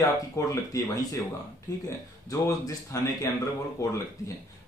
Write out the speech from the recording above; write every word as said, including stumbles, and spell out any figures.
आपकी कोर्ट लगती है वहीं से होगा, ठीक है, जो जिस थाने के अंडर वो कोर्ट लगती है।